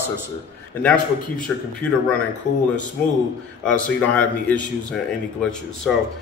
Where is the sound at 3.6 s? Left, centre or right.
Centre.